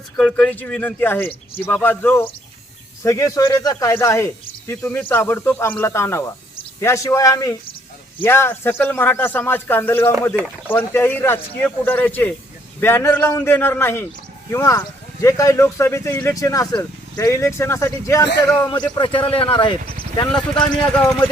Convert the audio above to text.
कळकळीची विनंती आहे की बाबा, जो सगळे सोयरेचा कायदा आहे ती तुम्ही ताबडतोब अंमलात आणावा. त्याशिवाय आम्ही या सकल मराठा समाज कांदलगावमध्ये कोणत्याही राजकीय पुढाऱ्याचे बॅनर लावून देणार नाही किंवा जे काही लोकसभेचे इलेक्शन असेल त्या इलेक्शनासाठी जे आमच्या गावामध्ये प्रचाराला येणार आहेत त्यांना सुद्धा आम्ही या गावामध्ये.